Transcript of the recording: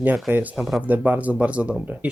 Jest naprawdę bardzo, bardzo dobry.